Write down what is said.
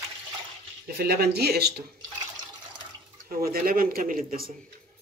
اللي في اللبن دي قشطه، هو ده لبن كامل الدسم.